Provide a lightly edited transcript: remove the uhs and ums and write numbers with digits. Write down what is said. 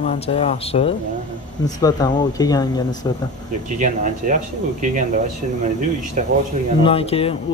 Ancha yaxshi. Nisbatan u kelganga nisbatan. Yo'q, kelganda ancha yaxshi. U kelganda вообще nima edi-yu, ishtaha ochilgan. Undan keyin.